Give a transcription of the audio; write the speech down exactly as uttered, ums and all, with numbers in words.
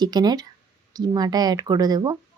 চিকেনের কিমাটা অ্যাড করে দেবো।